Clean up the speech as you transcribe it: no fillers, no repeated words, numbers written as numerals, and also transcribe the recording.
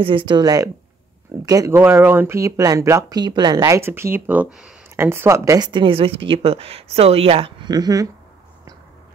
Is to like go around people and block people and lie to people and swap destinies with people. So yeah.